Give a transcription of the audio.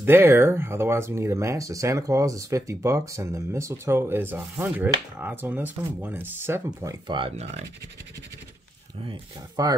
There. Otherwise, we need a match. The Santa Claus is 50 bucks and the mistletoe is 100. Odds on this one, 1 in 7.59. All right, got a fire.